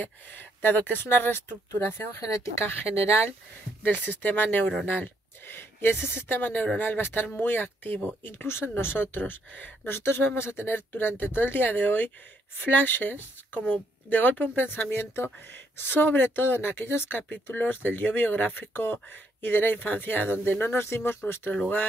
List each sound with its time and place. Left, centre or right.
0.0 s speech: left
1.7 s speech: left
2.6 s speech: left